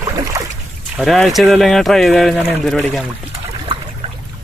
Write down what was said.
ഒരാഴ്ച ഇതെല്ലാം ഇങ്ങനെ ട്രൈ ചെയ്ത് കഴിഞ്ഞാൽ നീന്തൽ പഠിക്കാൻ പറ്റും.